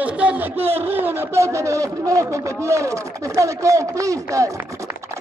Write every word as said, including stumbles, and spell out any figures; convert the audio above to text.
Gente, aquí arriba, un aplauso para los primeros competidores de Jalecón Freestyle.